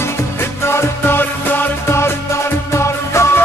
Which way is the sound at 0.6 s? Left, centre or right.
Left.